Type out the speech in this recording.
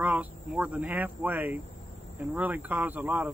Across more than halfway and really cause a lot of